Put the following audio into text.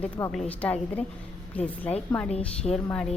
ಖಂಡಿತವಾಗ್ಲೂ ಇಷ್ಟ ಆಗಿದ್ದರೆ ಪ್ಲೀಸ್ ಲೈಕ್ ಮಾಡಿ, ಶೇರ್ ಮಾಡಿ.